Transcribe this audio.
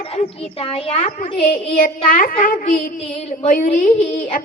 अंकिता. यापुढे इयत्ता सहावीतील मयुरी ही.